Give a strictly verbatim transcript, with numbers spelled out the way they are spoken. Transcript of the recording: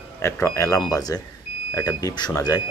একটা অ্যালার্ম বাজে, একটা বিপ শোনা যায়।